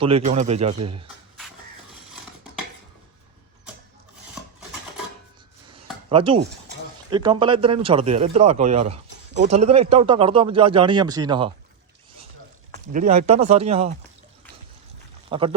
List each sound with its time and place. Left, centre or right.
0.0 s a man's voice: centre
5.7 s a sound: centre
7.1 s a man's voice: centre
12.9 s a man's voice: right
15.3 s speech: centre